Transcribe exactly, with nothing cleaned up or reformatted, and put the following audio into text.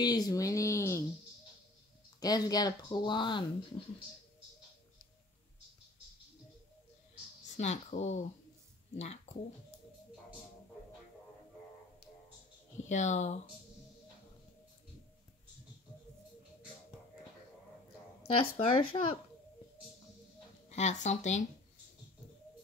He's winning. Guys, we gotta pull on. It's not cool. Not cool. Yo. That spider shop has something.